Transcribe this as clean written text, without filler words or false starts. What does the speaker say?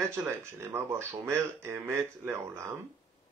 שלהם, שנאמר בו השומר אמת לעולם.